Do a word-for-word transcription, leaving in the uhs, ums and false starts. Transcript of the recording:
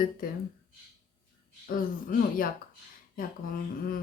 Ну, як, як вам?